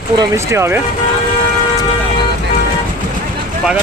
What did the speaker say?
পুরো মিষ্টি হবে।